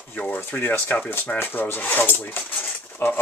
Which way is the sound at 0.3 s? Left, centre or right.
Left.